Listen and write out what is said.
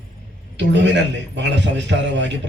ತುಳುವಿನಲ್ಲಿ ಬಹಳ ಸವಿಸ್ತಾರವಾಗಿ.